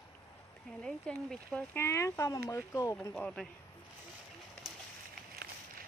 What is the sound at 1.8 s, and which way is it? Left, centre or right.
Speech, left.